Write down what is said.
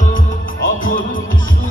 অপরূপ।